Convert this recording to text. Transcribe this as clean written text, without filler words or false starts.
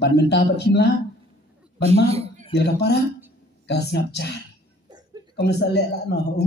Bad mynta pat phim lah ban map ïa la ka para, ka la sngap jar. Ka ong sa leh lah noh.